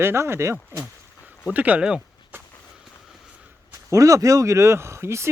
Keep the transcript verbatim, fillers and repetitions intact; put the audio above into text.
내놔야 돼요. 어. 어떻게 할래요? 우리가 배우기를 이.